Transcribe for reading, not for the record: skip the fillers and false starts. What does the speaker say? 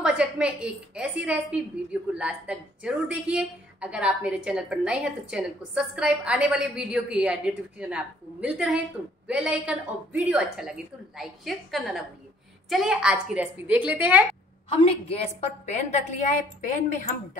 Budget में एक ऐसी रेसिपी, वीडियो को लास्ट तक जरूर देखिए। अगर आप मेरे चैनल पर नए हैं तो चैनल को सब्सक्राइब, आने वाले वीडियो की नोटिफिकेशन आपको मिलते रहे तो बेल आइकन और वीडियो अच्छा लगे तो लाइक शेयर करना ना भूलिए। चलिए आज की रेसिपी देख लेते हैं। हमने गैस पर पैन रख लिया है। पैन में हम